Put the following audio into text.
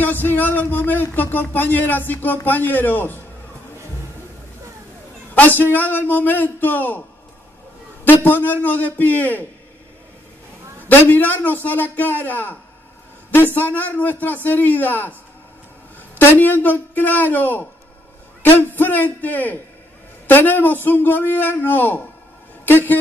Ha llegado el momento, compañeras y compañeros. Ha llegado el momento de ponernos de pie, de mirarnos a la cara, de sanar nuestras heridas, teniendo en claro que enfrente tenemos un gobierno que